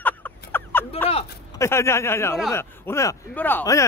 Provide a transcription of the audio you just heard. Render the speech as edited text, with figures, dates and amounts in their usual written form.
은별아. 아니야. 은별아. 원호야. 은별아. 아니야.